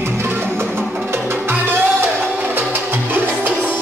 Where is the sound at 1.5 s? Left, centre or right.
Right.